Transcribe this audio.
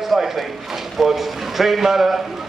Slightly, but Trainmana.